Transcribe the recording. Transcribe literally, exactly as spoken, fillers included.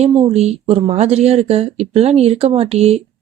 ஏன் மௌலி ஒரு மாதிரியா இருக்க? இப்படிலாம் நீ இருக்க மாட்டியே.